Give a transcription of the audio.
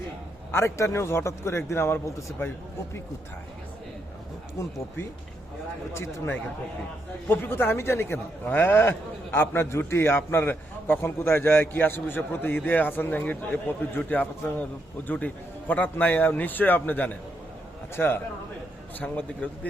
আরেকটা নিউজ হঠাৎ করে একদিন আমার বলতেছে, ভাই পপি কোথায়? কোন পপি? চিত্রনায়িকা পপি। পপি কোথায় আমি জানি কেন? হ্যাঁ, আপনার জুটি, আপনার কখন কোথায় যায় কি আসে বিষয়, প্রতি ঈদে হাসান জাহাঙ্গীর পপির জুটি, আপনার জুটি হঠাৎ নাই, নিশ্চয়ই আপনি জানেন। আচ্ছা, সাংবাদিকরা যদি